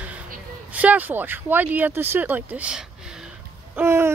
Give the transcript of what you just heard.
Sasquatch, why do you have to sit like this?